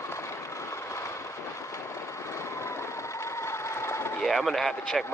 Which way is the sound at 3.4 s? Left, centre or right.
Left.